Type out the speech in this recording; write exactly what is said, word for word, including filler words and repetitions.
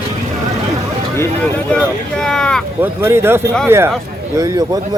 કોથમરી દસ રૂપિયા. જોઈ લ્યો કોથમરી.